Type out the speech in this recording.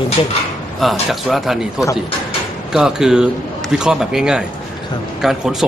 เช่น จากสุราษฎร์ธานีโทษที ก็คือวิเคราะห์แบบง่ายๆ การขนส่ง